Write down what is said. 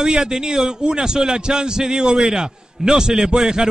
Había tenido una sola chance Diego Vera. No se le puede dejar.